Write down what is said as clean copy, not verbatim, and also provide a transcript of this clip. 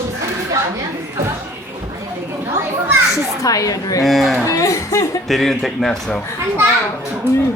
She's tired, right? Yeah. They didn't take nap, so.